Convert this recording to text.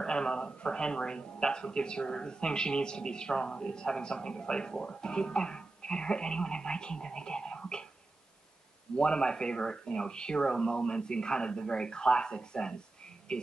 Emma, for Henry, that's what gives her the thing she needs to be strong, is having something to fight for. If you ever try to hurt anyone in my kingdom again, I will kill you. One of my favorite, hero moments in kind of the very classic sense is